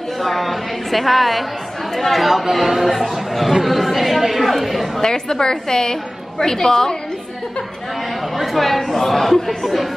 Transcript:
Say hi. Ciao, Bellas. There's the birthday people. We're twins.